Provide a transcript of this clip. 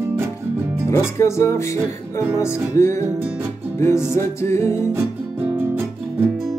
Рассказавших о Москве без затей.